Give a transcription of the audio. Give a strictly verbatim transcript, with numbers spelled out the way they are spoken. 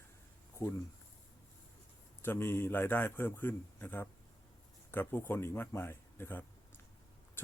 คุณ จะมีรายได้เพิ่มขึ้นนะครับ กับผู้คนอีกมากมายนะครับ